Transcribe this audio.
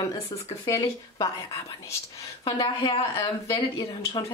Dann ist es gefährlich, war er aber nicht. Von daher werdet ihr dann schon